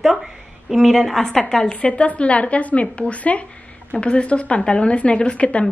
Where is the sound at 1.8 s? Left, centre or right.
Left.